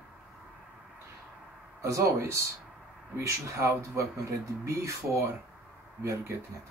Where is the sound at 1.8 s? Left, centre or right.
Right.